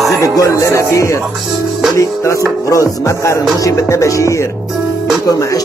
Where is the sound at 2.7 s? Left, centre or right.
Left.